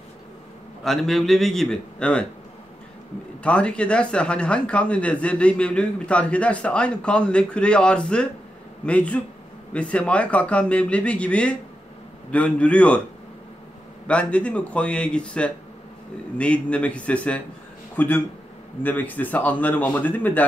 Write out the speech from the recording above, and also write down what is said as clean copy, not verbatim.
Hani Mevlevi gibi. Evet. Tahrik ederse, hani hangi kanun ile zerreyi Mevlevi gibi tahrik ederse aynı kanun ile küreyi arzı meczup ve semaya kalkan Mevlevi gibi döndürüyor. Ben dedim mi Konya'ya gitse, neyi dinlemek istese, kudüm dinlemek istese anlarım ama dedim mi?